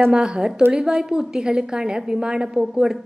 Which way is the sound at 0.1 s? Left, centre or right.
Centre.